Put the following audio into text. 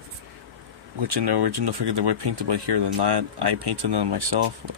Which in the original figure they were painted, but here they're not. I painted them myself.